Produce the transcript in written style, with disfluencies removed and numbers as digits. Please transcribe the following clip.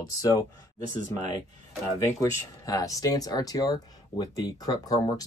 So this is my Vanquish Stance RTR with the Krupp Carmworks